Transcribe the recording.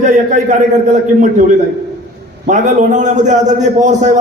एकाही कार्यकर्त्याला किंमत ठेवली नाही. मागं लोणावळ्यामध्ये आदरणीय पवार साहेब.